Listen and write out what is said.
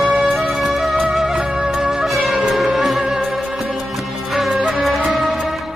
(no speech)